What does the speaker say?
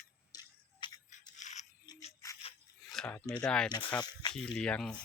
ขาดไม่ได้นะครับ พี่เลี้ยง